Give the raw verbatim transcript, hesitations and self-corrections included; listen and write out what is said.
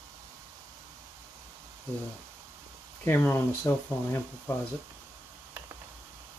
The camera on the cell phone amplifies it.